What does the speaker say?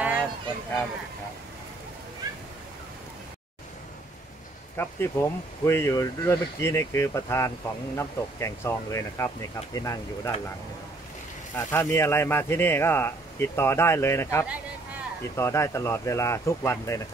ขอบคุณครับสวัสดีครับ ครับที่ผมคุยอยู่ด้วยเมื่อกี้นี่คือประธานของน้ำตกแก่งซองเลยนะครับนี่ครับที่นั่งอยู่ด้านหลัง ถ้ามีอะไรมาที่นี่ก็ติดต่อได้เลยนะครับ ได้เลยค่ะ ติดต่อได้ตลอดเวลาทุกวันเลยนะครับ